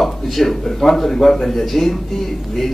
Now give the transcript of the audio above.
Dicevo, per quanto riguarda gli agenti, vedo.